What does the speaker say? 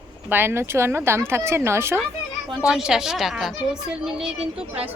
52-54, দাম থাকছে 950 টাকা। হোলসেল নিলেই কিন্তু প্রাইস।